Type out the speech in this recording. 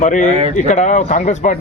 మరి ఇక్కడ కాంగ్రెస్ పార్టీ.